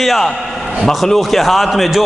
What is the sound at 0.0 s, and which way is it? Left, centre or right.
A man's voice, centre.